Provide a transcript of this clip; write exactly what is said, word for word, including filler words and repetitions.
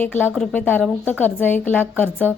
एक लाख रुपये, तारणमुक्त कर्ज एक लाख, कर्ज.